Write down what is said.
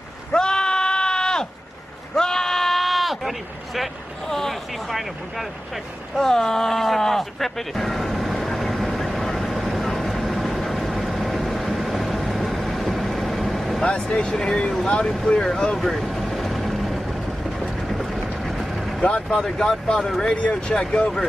Ah! Ah! Ready, set. We're gonna see find him. We gotta check. Ah! Decrepit. Last station, I hear you loud and clear, over. Godfather, Godfather, radio check, over.